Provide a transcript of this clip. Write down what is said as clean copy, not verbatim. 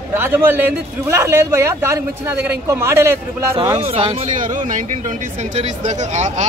రాజమౌళి లేనిది triple R లేదు భయ్యా, దానికి మించి నా దగ్గర ఇంకో మాట లేదు. త్రిబుల్ ఆర్ రాజమౌళి గారు 1920 సెంచరీస్ దాకా.